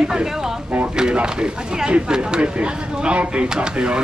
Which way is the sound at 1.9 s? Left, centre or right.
Right.